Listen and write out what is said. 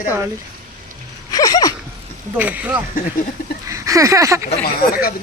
ഡോക്ടറാ.